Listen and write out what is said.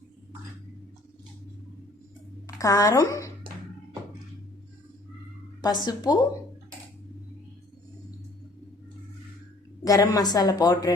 కారం, పసుపు, గరం మసాలా పౌడర్.